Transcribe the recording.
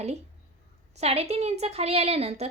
खाली 3.5 इंच खाली आल्यानंतर.